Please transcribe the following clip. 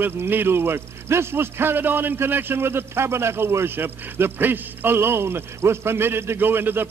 With needlework. This was carried on in connection with the tabernacle worship. The priest alone was permitted to go into the